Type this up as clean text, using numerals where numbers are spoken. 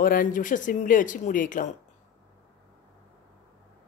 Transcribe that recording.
ஒரு 5 நிமிஷம் சிம்லேயே வச்சு மூடி வைக்கலாம்.